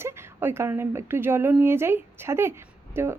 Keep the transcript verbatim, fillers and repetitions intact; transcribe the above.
ওই কারণে একটু জলও নিয়ে যাই ছাদে। তো।